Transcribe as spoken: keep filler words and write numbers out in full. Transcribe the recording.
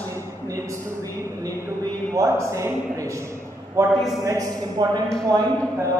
Needs to be need to be in what? Same ratio. What is next important point?